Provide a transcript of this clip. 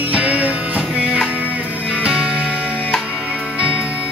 远去。